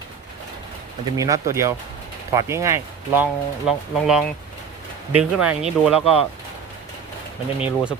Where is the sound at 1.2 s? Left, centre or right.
Centre.